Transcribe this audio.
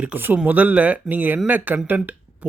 இருக்கணும். ஸோ முதல்ல நீங்கள் என்ன கண்டென்ட்